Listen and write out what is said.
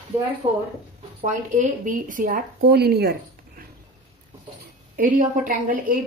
Therefore, point A, B, C are collinear. Area of a triangle.